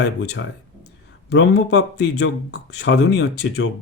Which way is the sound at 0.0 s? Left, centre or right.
Left.